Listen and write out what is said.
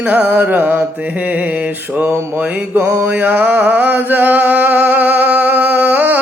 রাতে সময় গয়া যায়।